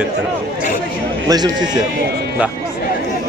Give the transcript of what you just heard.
درهم. الله يجيب التيسير. لا.